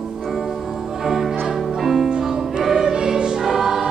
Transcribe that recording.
而感动，终日一生。